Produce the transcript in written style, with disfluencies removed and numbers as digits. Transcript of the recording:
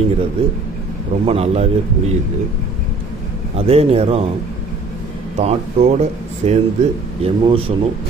அப்படிங்கிறது ரொம்ப நல்லாவே புரியுது. அதே நேரம் தாட்டோடு சேர்ந்து எமோஷனும்.